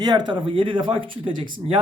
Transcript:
Diğer tarafı 7 defa küçülteceksin. Yani